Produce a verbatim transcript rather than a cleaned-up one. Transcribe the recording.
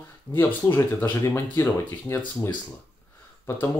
Не обслуживать, а даже ремонтировать их нет смысла. Потому